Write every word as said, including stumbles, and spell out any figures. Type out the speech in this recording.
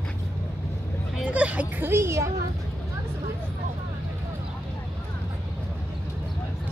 这个还可以呀。